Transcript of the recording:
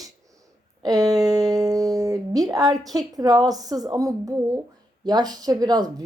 Bir erkek rahatsız ama bu yaşça biraz büyük.